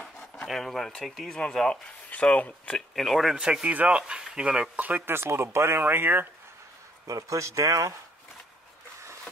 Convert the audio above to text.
And we're going to take these ones out. So in order to take these out, you're going to click this little button right here. You're going to push down.